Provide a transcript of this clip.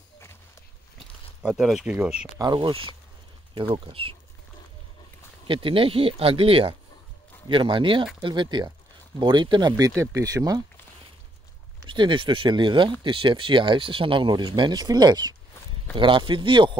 Πατέρας και γιος, Άργος και Δούκας. Και την έχει Αγγλία, Γερμανία, Ελβετία. Μπορείτε να μπείτε επίσημα στην ιστοσελίδα της FCI στις αναγνωρισμένες φυλές. Γράφει δύο χώρες.